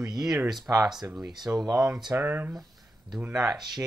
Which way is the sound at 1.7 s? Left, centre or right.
Right.